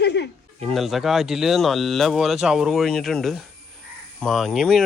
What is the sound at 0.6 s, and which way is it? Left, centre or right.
Speech, centre.